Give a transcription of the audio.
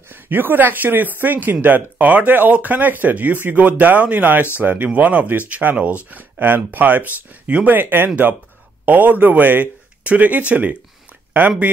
You could actually think in that, are they all connected? If you go down in Iceland in one of these channels and pipes, you may end up all the way to the Italy and be.